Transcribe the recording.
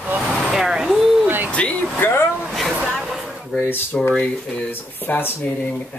Heiress. Ooh, like, deep, girl. Ray's story is fascinating.